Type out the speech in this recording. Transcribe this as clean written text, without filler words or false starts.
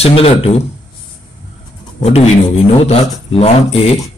Similar to, what do we know? We know that ln A